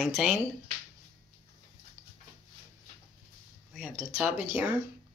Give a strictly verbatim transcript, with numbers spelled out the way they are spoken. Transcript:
Maintained. We have the tub in here.